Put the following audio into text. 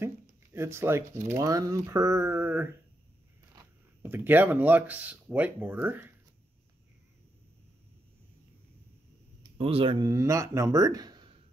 Think it's like one per, with the Gavin Lux white border. Those are not numbered.